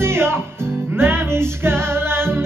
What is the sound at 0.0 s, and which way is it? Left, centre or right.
Music, right.